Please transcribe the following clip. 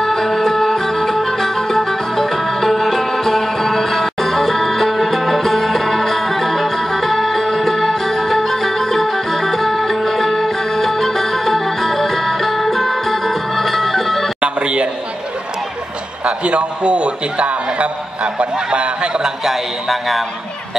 นำเรียน พี่น้องผู้ติดตามนะครับ มาให้กำลังใจนางงาม